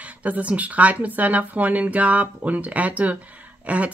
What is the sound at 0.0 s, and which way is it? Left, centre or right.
Speech, right.